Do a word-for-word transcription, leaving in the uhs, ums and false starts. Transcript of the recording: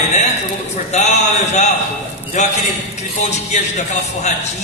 Né? Todo mundo confortável já. Deu aquele, aquele pão de queijo, deu aquela forradinha.